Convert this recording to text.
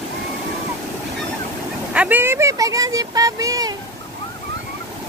Abi, Abi, pegang Zipa, Abi.